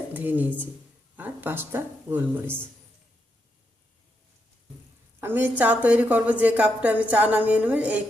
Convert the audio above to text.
ধুয়ে নিয়েছি, আর 5টা গোলমরিচ। আমি চা তৈরি করব, যে কাপটা আমি চা নামিয়ে নেব এই।